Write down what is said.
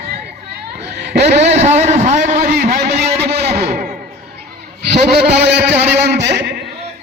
এরপরে সাহেব মাঝি, সাহেব মাঝি রেডি করে রাখো। সুন্দর তারা যাচ্ছে হাড়ি ভাঙতে।